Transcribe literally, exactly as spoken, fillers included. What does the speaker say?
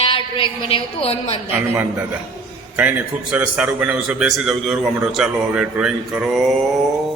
આ ડ્રોઈંગ બનાવ્યું હતું હનુમાન દાદા. હનુમાન દાદા. કઈ નહીં, ખૂબ સરસ, સારું બનાવ્યું છે. બેસી જાવ, દોરવા માંડો. ચાલો, હવે ડ્રોઈંગ કરો.